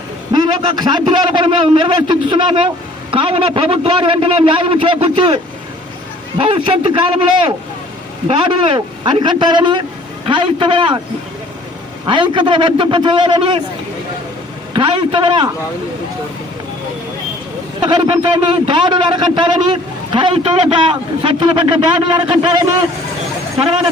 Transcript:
మీ యొక్క శాంతిలో కూడా మేము నిర్వర్తిస్తున్నాము. కావున ప్రభుత్వాలు వెంటనే న్యాయం చేకూర్చి భవిష్యత్తు కాలంలో దాడులు అరికట్టాలని, క్రైస్తవ ఐక్యతను వర్ధింప చేయాలని, క్రైస్తవుల కల్పించాలని, దాడులు అరికట్టాలని, క్రైస్తవుల చర్చిల పట్ల దాడులు అరికట్టాలని, తర్వాత.